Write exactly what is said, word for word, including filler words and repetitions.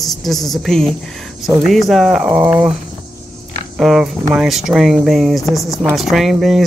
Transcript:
This is a pea. So these are all of my string beans. This is my string beans.